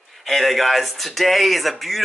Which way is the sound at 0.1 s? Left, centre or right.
Centre.